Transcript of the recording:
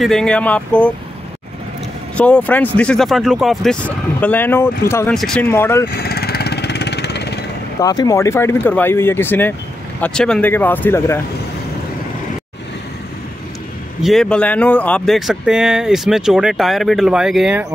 देंगे हम आपको। So friends, this is the front look of this Baleno 2016 model. काफ़ी मॉडिफाइड भी करवाई हुई है किसी ने, अच्छे बंदे के पास ही लग रहा है। ये बलेनो आप देख सकते हैं, इसमें चौड़े टायर भी डलवाए गए हैं।